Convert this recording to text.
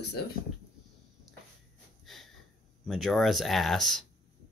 Majora's Ass.